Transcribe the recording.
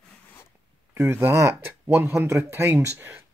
Do that 100 times.